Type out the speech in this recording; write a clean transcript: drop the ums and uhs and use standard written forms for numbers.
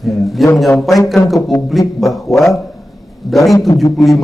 Dia menyampaikan ke publik bahwa dari 75